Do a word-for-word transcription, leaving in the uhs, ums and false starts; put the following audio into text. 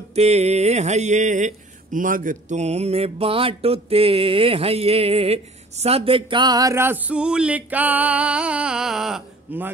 हैं ये, मगतों में बांटते हैं ये सदका रसूल का।